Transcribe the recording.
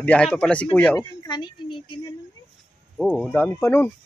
Biyahe pa pala si Kuya, oh. Kanin, initin na lang eh. Oo, dami pa nun.